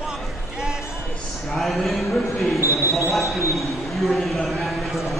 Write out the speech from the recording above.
Skylynn Ripley of Hawaii, you are in the mat number